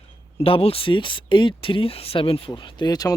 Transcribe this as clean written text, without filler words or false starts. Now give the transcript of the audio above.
668374। তো এই হচ্ছে আমাদের।